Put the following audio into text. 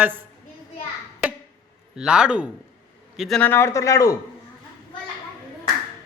लाडू. किती जणांना आवडतो लाडू?